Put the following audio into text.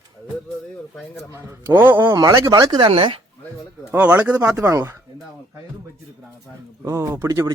அது ஏறுறதே ஒரு பயங்கரமான ஒரு ஓ ஓ மலைக்கு வழக்கு தானே? மலை வழுக்குதான். ஓ, வழக்குது, பார்த்து வாங்க. என்ன அவங்க கயிறும் வச்சிருக்கிறாங்க பாருங்க. ஓ, பிடிச்சி.